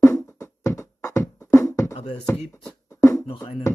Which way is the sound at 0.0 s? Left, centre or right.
Left.